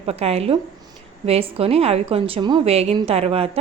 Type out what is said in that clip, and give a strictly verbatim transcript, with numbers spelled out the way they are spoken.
మిరపకాయలు వేసుకొని అవి కొంచెము వేగిన తర్వాత.